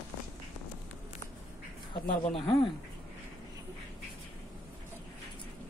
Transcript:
হাত মারবো না। হ্যাঁ।